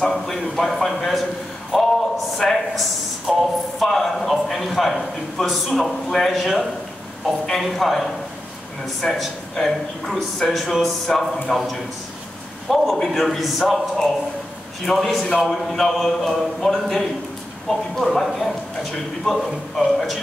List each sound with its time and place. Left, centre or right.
0.3 s a man's voice: centre
9.0 s a man's voice: centre